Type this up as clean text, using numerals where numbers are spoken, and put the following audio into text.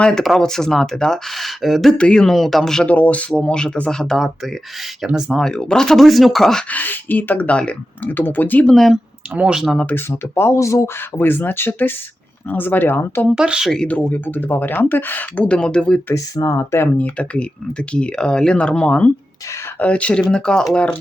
Маєте право це знати. Да? Дитину там вже дорослу можете загадати, я не знаю, брата-близнюка і так далі. Тому подібне. Можна натиснути паузу, визначитись з варіантом. Перший і другий буде два варіанти. Будемо дивитись на темній такий Ленорман чарівника.